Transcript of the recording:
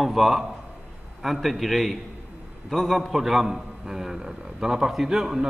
On va intégrer dans un programme, dans la partie 2, on a